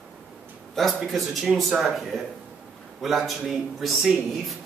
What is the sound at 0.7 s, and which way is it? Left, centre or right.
A man's voice, centre.